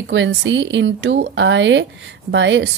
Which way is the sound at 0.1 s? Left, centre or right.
Right.